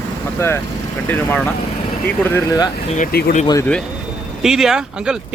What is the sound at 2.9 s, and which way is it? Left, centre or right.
Speech, left.